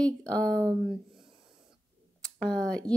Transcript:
ये।